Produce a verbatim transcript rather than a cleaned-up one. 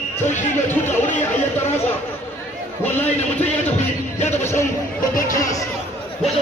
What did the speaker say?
Sarki mai tuta wurin ya ayyar tarasa. Wallahi da mutum ya tafi ya tafi can babban class. Wajen.